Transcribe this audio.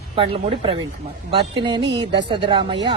Bandlamudi Praveen Kumar, Battineni Dasaratharamaiah.